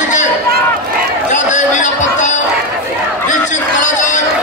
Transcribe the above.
যাতে নিরাপত্তা নিশ্চিত করা যায়।